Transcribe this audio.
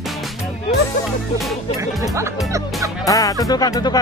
Ah, tentukan.